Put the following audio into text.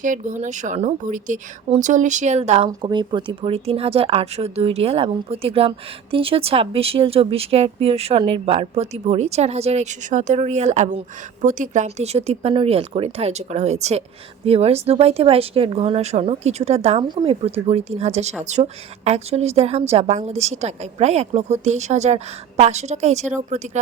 Carat গহনা স্বর্ণ ভরিতে 39 Real দাম কমে প্রতি ভরি 3802 রিয়াল এবং প্রতি গ্রাম 326 Real. 24 carat pure স্বর্ণের বার প্রতি ভরি 4117 রিয়াল এবং প্রতি গ্রাম 353 রিয়াল করে ধার্য করা হয়েছে। ভিউয়ার্স, দুবাইতে 22 ক্যারেট গহনা স্বর্ণ কিছুটা দাম কমে প্রতি ভরি 3741 দেরহাম, যা বাংলাদেশি টাকায় প্রায় 1,23,500 টাকা। এছাড়াও প্রতি গ্রাম।